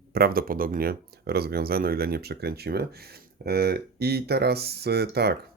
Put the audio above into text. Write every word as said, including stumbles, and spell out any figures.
Prawdopodobnie rozwiązane, o ile nie przekręcimy. I teraz tak.